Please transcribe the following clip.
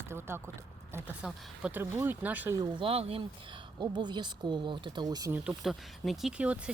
Отак от це сам, потребують нашої уваги обов'язково от це осінню. Тобто не тільки оце.